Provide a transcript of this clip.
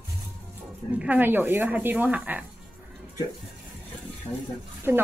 你看看有一个还地中海。这。这。